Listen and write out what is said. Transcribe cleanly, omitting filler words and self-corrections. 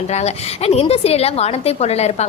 பண்றாங்க. அண்ட் இந்த சீரியல்ல வானத்தை போல இருப்பாங்க.